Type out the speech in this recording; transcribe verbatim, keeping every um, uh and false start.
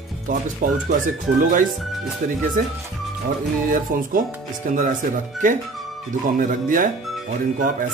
तो आप इस पाउच को ऐसे खोलो गाइस इस तरीके से, और इन ईयरफोन्स को इसके अंदर ऐसे रख के, ये देखो हमने रख दिया है, और इनको आप ऐसे।